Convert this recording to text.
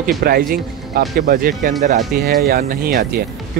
की प्राइसिंग आपके बजट के अंदर आती है या नहीं आती है।